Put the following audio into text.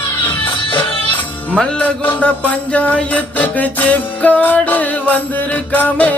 மல்லகுண்ட பஞ்சாயத்துக்கு சிப்காட் வந்திருக்காமே.